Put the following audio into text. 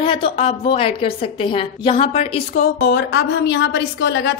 है तो आप वो ऐड कर सकते हैं यहाँ पर इसको। और अब हम यहाँ पर इसको लगातार।